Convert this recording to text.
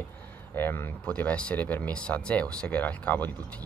poteva essere permessa a Zeus, che era il capo di tutti gli